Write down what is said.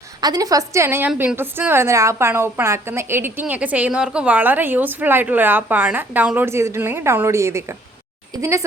അതിന് ഫസ്റ്റ് തന്നെ ഞാൻ പിൻട്രസ്റ്റ് എന്ന് പറയുന്നൊരു ആപ്പാണ് ഓപ്പൺ ആക്കുന്നത്. എഡിറ്റിംഗ് ഒക്കെ ചെയ്യുന്നവർക്ക് വളരെ യൂസ്ഫുൾ ആയിട്ടുള്ള ഒരു ആപ്പാണ്. ഡൗൺലോഡ് ചെയ്തിട്ടുണ്ടെങ്കിൽ ഡൗൺലോഡ് ചെയ്തേക്കാം. ഇതിന്റെ.